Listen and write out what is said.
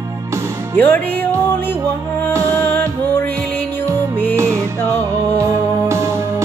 You're the only one who really knew me at all.